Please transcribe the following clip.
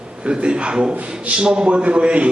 그랬더니 바로 시몬 베드로의.